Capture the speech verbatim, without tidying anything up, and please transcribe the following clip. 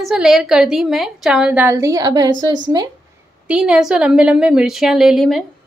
सो layer कर दी मैं, चावल डाल दी। अब है सो इसमें तीन है सो लंबे लंबे मिर्चियाँ ले ली मैं।